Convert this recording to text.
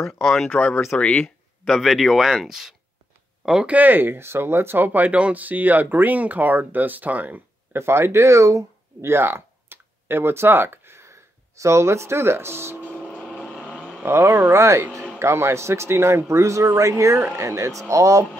On Driver 3, the video ends. Okay, so let's hope I don't see a green card this time. If I do, yeah, it would suck. So let's do this. Alright, got my 69 Bruiser right here, and it's all